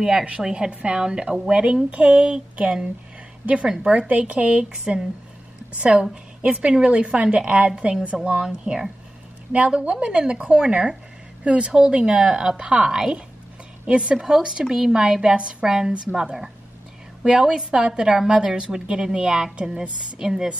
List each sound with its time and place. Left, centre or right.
0.0 s a woman's voice: centre